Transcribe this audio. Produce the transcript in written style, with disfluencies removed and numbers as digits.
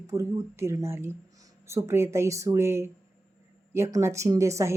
पोरगी उत्तीर्ण आली. सुप्रियाताई सुळे, एकनाथ शिंदे साहेब.